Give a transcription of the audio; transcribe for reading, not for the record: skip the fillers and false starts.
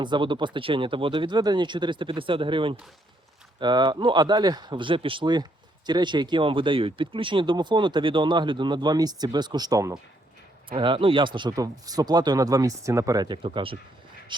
За водопостачання та водовідведення 450 гривень. Ну, а далі вже пішли ті речі, які вам видають. Підключення домофону та відеонагляду на 2 місяці безкоштовно. Ну, ясно, що то з оплатою на 2 місяці наперед, як то кажуть.